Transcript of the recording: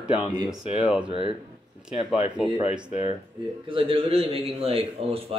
Down to the sales, right? You can't buy full price there. Yeah, because like they're literally making like almost